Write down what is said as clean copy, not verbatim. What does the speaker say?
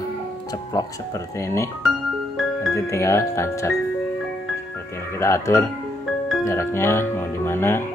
Ceplok seperti ini, nanti tinggal tancap seperti ini. Kita atur jaraknya mau di mana.